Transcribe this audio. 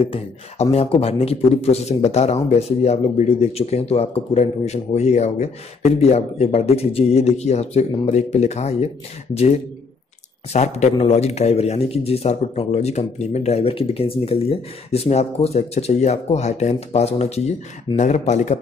देते हैं। अब मैं आपको भरने की पूरी प्रोसेसिंग बता रहा हूँ। वैसे भी आप लोग वीडियो देख चुके हैं तो आपको पूरा इन्फॉर्मेशन हो ही गया होगा, फिर भी आप एक बार देख लीजिए। ये देखिए, सबसे नंबर 1 पे लिखा है ये जे sharp technology driver, यानी कि जे sharp technology company में ड्राइवर की वैकेंसी निकली है, जिसमें आपको शिक्षा चाहिए, आपको high 10th पास होना चाहिए, नगर पालिका।